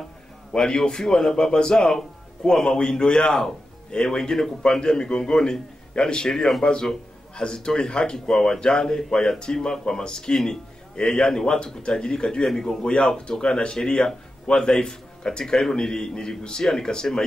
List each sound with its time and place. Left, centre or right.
0.5 s a man's voice: centre